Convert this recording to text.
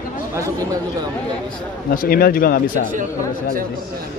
Masuk email juga nggak bisa. Masuk email juga nggak bisa. Betul sekali sih.